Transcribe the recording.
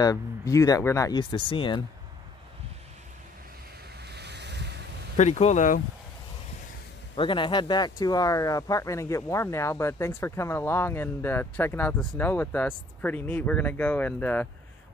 A view that we're not used to seeing. Pretty cool though. We're gonna head back to our apartment and get warm now, but thanks for coming along and checking out the snow with us. It's pretty neat. We're gonna go and